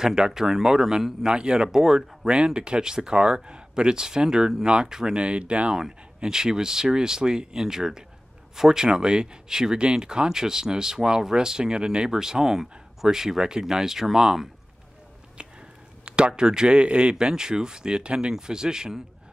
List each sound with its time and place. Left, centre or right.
0.0 s speech: centre
1.6 s speech: centre
2.2 s speech: right
5.2 s speech: right
5.7 s speech: centre
8.8 s speech: right
12.1 s speech: centre
15.4 s a sound: right
16.1 s speech: right